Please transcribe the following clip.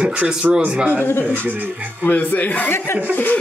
Chris Rose, man. Good. Me say.